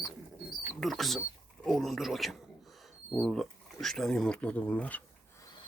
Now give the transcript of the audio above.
Dur kızım. Oğlum dur bakayım. Burada 3 tane yumurtladı bunlar.